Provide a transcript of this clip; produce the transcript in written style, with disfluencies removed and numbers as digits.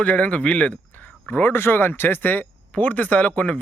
చేయడానికి వీల్లేదు. Road show కానీ చేస్తే పూర్తి స్థాయిలో కొన్ని